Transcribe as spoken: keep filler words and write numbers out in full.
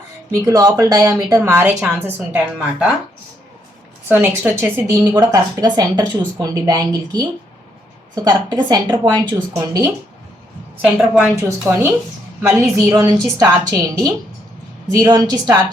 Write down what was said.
మీకు లోపల డయామీటర్ మారే ఛాన్సెస్ ఉంటాయన్నమాట. సో నెక్స్ట్ వచ్చేసి దీన్ని కూడా కరెక్ట్గా సెంటర్ చూసుకోండి బ్యాంగిల్కి. సో కరెక్ట్గా సెంటర్ పాయింట్ చూసుకోండి. సెంటర్ పాయింట్ చూసుకొని మళ్ళీ జీరో నుంచి స్టార్ట్ చేయండి. జీరో నుంచి స్టార్ట్.